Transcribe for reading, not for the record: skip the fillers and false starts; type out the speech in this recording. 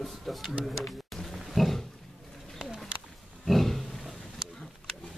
Das.